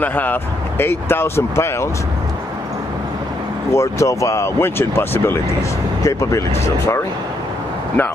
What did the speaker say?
A half, 8,000 pounds worth of winching capabilities, I'm sorry. Now,